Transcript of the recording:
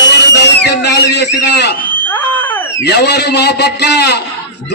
ఎవరు దౌర్జన్యాలు చేసినా, ఎవరు మా పట్ల.